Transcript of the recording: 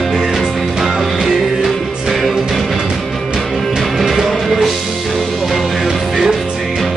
Minutes before you tell. Gonna wait until the morning 15.